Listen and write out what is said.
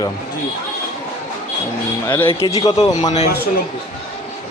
জি। আর KG কত মানে? 590।